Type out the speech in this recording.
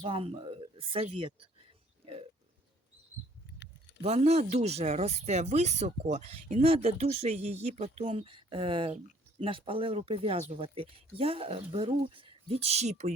Вам совет. Вона дуже росте високо, і треба дуже її потім на шпалеру прив'язувати. Я беру, відщіпую.